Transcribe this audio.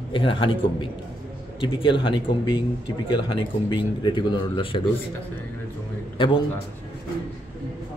এখানে honeycombing, typical honeycombing, typical honeycombing, reticulonodular shadows এবং।